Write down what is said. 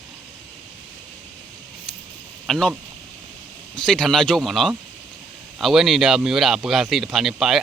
အနီၢ် စစ်ဌာနချုပ် မ့ၢ်နီၤ. အဝဲန့ၣ်ဒီးမ့ၢ်ဝဲဒၣ်အပှၤသ့ၣ်တဖၣ်န့ၣ် ပာ်